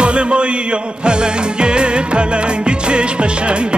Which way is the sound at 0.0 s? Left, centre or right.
Right.